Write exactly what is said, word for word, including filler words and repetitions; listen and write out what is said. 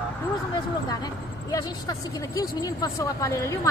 Duas no mesmo lugar, né? E a gente está seguindo aqui, os meninos passou o aparelho ali, o